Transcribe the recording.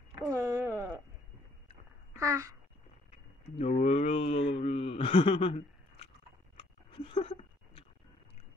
Ha.